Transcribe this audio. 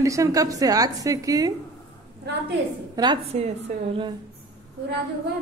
Condition कब से? आज से कि रात से? रात से ऐसे हो रहा है। पूरा जो हुआ।